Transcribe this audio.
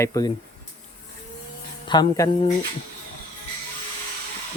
ปืน ทำกัน